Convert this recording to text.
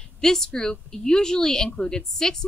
This group usually included 6